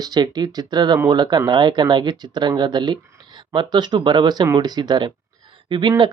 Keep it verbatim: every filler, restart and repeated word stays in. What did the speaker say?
ಶೆಟ್ಟಿ ಚಿತ್ರದ ಮೂಲಕ ನಾಯಕನಾಗಿ ಚಿತ್ರರಂಗದಲ್ಲಿ ಮತ್ತಷ್ಟು ಭರವಸೆ ಮೂಡಿಸಿದ್ದಾರೆ. ವಿಭಿನ್ನ.